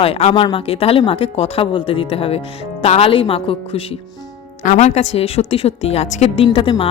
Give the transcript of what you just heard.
হয় আমার মাকে, তাহলে মাকে কথা বলতে দিতে হবে, তাহলেই মা খুব খুশি। আমার কাছে সত্যি সত্যি আজকের দিনটাতে মা।